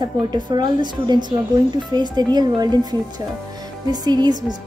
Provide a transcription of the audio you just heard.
Supportive for all the students who are going to face the real world in future. This series was